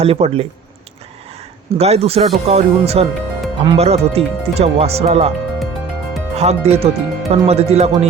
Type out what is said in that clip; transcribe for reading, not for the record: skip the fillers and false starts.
खाली पडले. गाय दुसऱ्या टोकावर येऊन सण हंबरत होती. तिच्या वासराला हाक देत होती, पण मदतीला कोणी.